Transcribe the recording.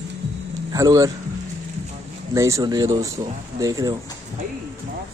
Hello कर, नहीं सुन रही है दोस्तों, देख रहे हो।